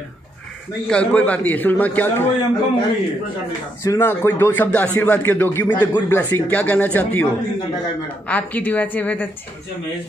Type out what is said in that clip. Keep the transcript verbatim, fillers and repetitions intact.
क्या कोई बात नहीं है। सुलमा क्या सुलमा कोई दो शब्द आशीर्वाद के दो, give me the good blessing, क्या कहना चाहती हो? आपकी दुआ से बहुत अच्छे।